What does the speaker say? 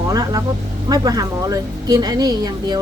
อแล้วเราก็ไม่ไปหาหมอเลย กินไอ้นี่อย่างเดียว